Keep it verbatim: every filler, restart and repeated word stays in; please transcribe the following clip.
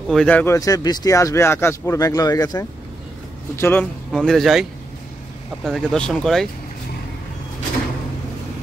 Weather করেছে, বৃষ্টি আসবে, আকাশ পুরো মেঘলা হয়ে গেছে। তো চলুন মন্দিরে যাই, আপনাদেরকে দর্শন করাই।